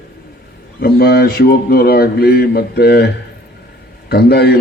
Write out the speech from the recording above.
ನಮ್ಮ ಶಿವಪ್ಪನವರಾಗಲಿ ಮತ್ತು ಕಂದಾಯ.